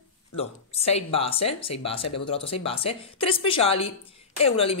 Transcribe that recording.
No, 6 base, 6 base, abbiamo trovato 6 base, 3 speciali e una limited.